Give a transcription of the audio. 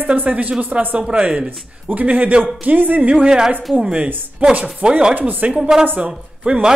Prestando serviço de ilustração para eles, o que me rendeu 15 mil reais por mês. Poxa, foi ótimo, sem comparação. Foi mais